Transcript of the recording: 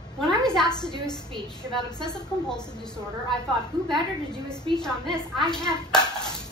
When I was asked to do a speech about obsessive compulsive disorder, I thought, who better to do a speech on this? I have.